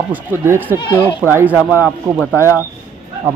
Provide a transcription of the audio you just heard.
आप उसको देख सकते हो। प्राइस हमारा आपको बताया। अब।